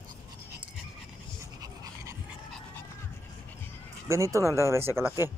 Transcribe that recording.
Ganito na lang siya kalaki.